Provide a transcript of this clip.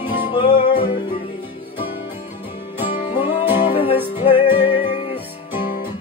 He's worthy. Move in this place.